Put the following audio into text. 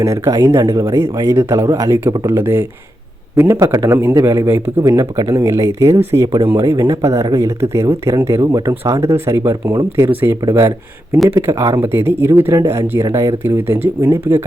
பிரிவினருக்கு 5 ஆண்டுகள் வரை வயது தளர்வு அறிவிக்கப்பட்டுள்ளது. விண்ணப்ப கட்டணம்: இந்த வேலைவாய்ப்புக்கு விண்ணப்ப கட்டணம் இல்லை. தேர்வு செய்யப்படும் முறை: விண்ணப்பதாரர்கள் எழுத்துத் தேர்வு, திறன் தேர்வு மற்றும் சான்றிதழ் சரிபார்ப்பு மூலம் தேர்வு செய்யப்படுவர். விண்ணப்பிக்க ஆரம்ப தேதி 22/5/2025. விண்ணப்பிக்க.